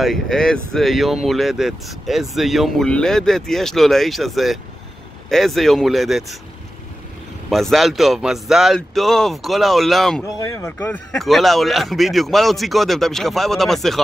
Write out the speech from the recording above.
איזה יום הולדת, איזה יום הולדת יש לו לאיש הזה. איזה יום הולדת. מזל טוב, מזל טוב, כל העולם. לא רואים, אבל כל זה. כל העולם, בדיוק. מה להוציא קודם, את המשקפיים או את המסכה?